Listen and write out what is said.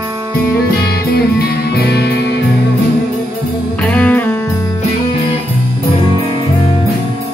(no speech)